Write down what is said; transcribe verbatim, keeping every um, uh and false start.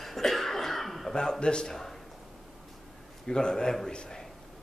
About this time, you're gonna have everything.